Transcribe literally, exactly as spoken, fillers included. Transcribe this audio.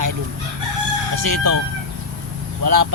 Idol. Kasi ito, wala pa.